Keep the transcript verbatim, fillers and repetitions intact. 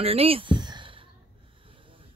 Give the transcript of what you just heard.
Underneath.